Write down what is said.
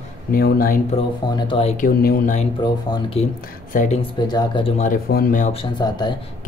Neo 9 Pro phone है तो iQOO Neo 9 Pro phone की सेटिंग्स पे जाकर जो हमारे फ़ोन में ऑप्शंस आता है।